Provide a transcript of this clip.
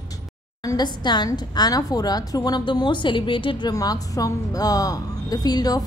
Understand anaphora through one of the most celebrated remarks from the field of